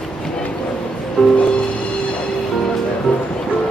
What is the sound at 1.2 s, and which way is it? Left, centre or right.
Music, centre.